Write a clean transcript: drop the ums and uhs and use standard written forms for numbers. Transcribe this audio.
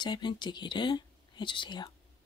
짧은뜨기를 해주세요.